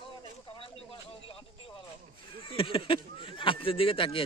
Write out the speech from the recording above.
হাতের দিকে তাকিয়ে।